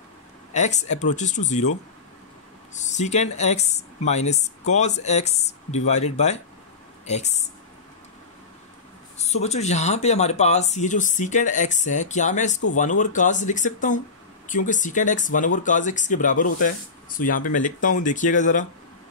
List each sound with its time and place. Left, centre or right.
0.5 s speech: left
2.7 s speech: left
9.2 s speech: left